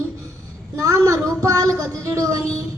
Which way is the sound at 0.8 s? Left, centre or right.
Right.